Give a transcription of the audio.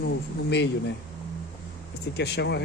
No meio, né? Mas tem que achar uma.